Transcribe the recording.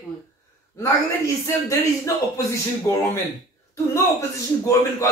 Nagaland itself, there is no opposition government. To no opposition government koa.